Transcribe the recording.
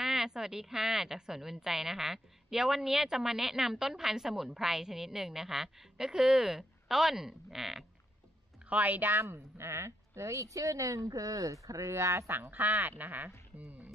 สวัสดีค่ะ จากสวนอุ่นใจนะคะ เดี๋ยววันนี้จะมาแนะนำต้นพันธุ์สมุนไพรชนิดหนึ่งนะคะ ก็คือต้น คอยดำนะหรืออีกชื่อหนึ่งคือเครือสังฆาตนะคะ